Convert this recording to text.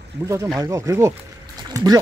물도 좀 맑아. 그리고 물이.